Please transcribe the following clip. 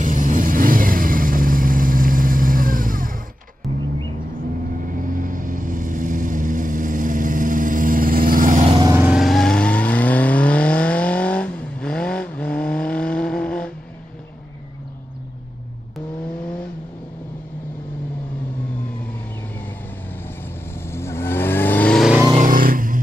(no speech)